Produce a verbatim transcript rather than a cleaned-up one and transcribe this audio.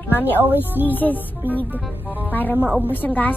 Mommy always uses speed para maubos ang gas.